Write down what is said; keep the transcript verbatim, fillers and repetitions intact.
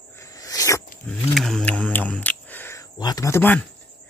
Hmm. Wah teman-teman.